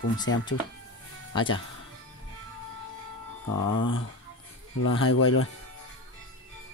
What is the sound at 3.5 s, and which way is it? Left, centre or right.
Speech, left.